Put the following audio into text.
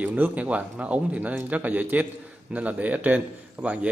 Chịu nước nha các bạn, nó úng thì nó rất là dễ chết, nên là để ở trên các bạn dễ.